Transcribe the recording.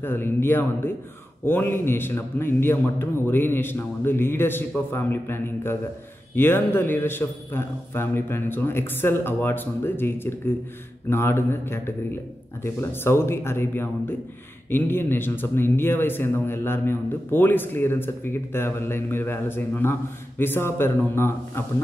அதில் இந்தியா வந்து only nation அப்படின்னா இந்தியா மட்டுமே ஒரே நேஷனாக வந்து leadership of family பிளானிங்காக earn the leadership family planning சொல்லுவோம் எக்ஸல் அவார்ட்ஸ் வந்து ஜெயிச்சிருக்கு நாடுங்க கேட்டகரியில். அதே போல் சவுதி அரேபியா வந்து இந்தியன் நேஷன்ஸ் அப்படின்னா இந்தியாவை சேர்ந்தவங்க எல்லாருமே வந்து police clearance certificate தேவையில்லை, இனிமேல் வேலை செய்யணும்னா விசா பெறணும்னா அப்படின்னா.